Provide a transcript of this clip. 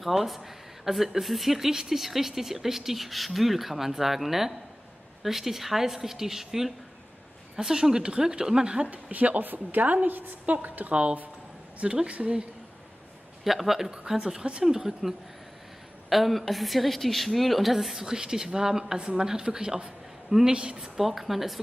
Raus. Also es ist hier richtig, richtig, richtig schwül, kann man sagen, ne? Richtig heiß, richtig schwül. Hast du schon gedrückt? Und man hat hier auf gar nichts Bock drauf. Wieso drückst du dich? Ja, aber du kannst doch trotzdem drücken. Es ist hier richtig schwül und das ist so richtig warm. Also man hat wirklich auf nichts Bock. Man ist